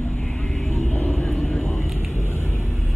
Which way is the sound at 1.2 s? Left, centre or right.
Centre.